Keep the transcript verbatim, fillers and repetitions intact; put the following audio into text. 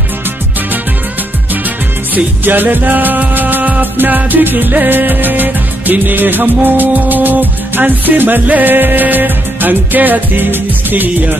Si jaalalaaf naa biqilee hin eehamuu ansi malee ankee atiis kiyya.